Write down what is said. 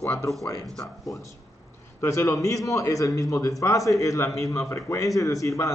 440 volts. Entonces es lo mismo, es el mismo desfase, es la misma frecuencia, es decir, van a